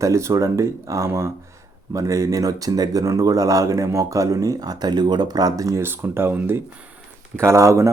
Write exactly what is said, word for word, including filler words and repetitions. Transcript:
తల్లి చూడండి, ఆమె మరి నేను వచ్చిన దగ్గర నుండి కూడా అలాగనే మోకాలుని ఆ తల్లి కూడా ప్రార్థన చేసుకుంటూ ఉంది. ఇంకా అలాగున.